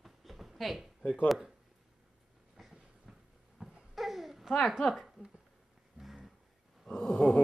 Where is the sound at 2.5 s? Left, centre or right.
Centre.